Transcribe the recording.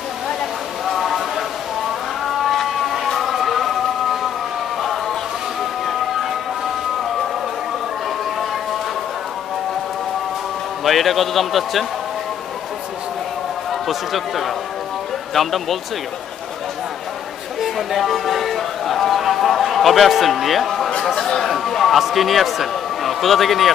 ভাই এটা কত দাম চাচ্ছেন? 25 লক্ষ টাকা। দাম টাম বলছে কেউ? কবে আসছেন নিয়ে? আজকে নিয়ে আসছেন? কোথা থেকে নিয়ে?